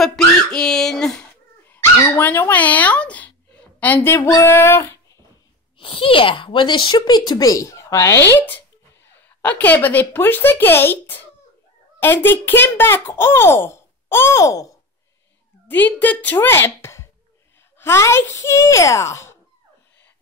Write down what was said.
Puppy in, we went around and they were here where they should be to be, right? Okay, but they pushed the gate and they came back. Oh, did the trip right here.